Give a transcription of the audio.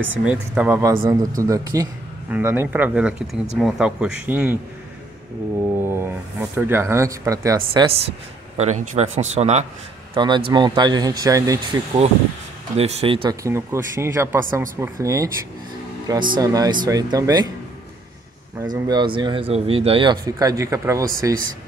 Cimento que tava vazando tudo aqui, não dá nem pra ver aqui, tem que desmontar o coxim, o motor de arranque para ter acesso. Agora a gente vai funcionar. Então na desmontagem a gente já identificou o defeito aqui no coxim, já passamos pro cliente para sanar isso aí também. Mais um BOzinho resolvido aí, ó. Fica a dica para vocês.